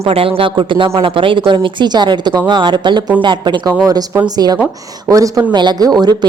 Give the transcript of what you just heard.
புடலங்காய் கூட்டு தான் பண்ண போகிறோம். இதுக்கு ஒரு மிக்ஸி ஜார் எடுத்துக்கோங்க. 6 பல்லு பூண்டு ஆட் பண்ணிக்கோங்க. 1 ஸ்பூன் சீரகம், 1 ஸ்பூன் மிளகு, ஒரு